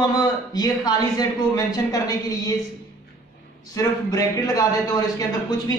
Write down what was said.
हम ये खाली सेट को मेंशन करने के लिए सिर्फ ब्रैकेट लगा देते हैं और इसके अंदर कुछ भी।